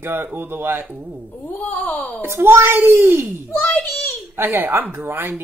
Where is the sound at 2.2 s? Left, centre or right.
Right.